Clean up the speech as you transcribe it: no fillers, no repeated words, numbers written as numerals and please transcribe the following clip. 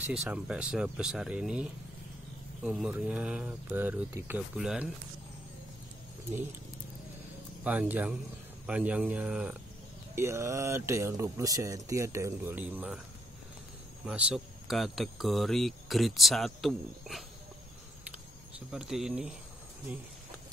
Sampai sebesar ini, umurnya baru 3 bulan. Ini panjangnya ya ada yang 20 cm, ada yang 25. Masuk kategori grade 1 seperti ini. Nih.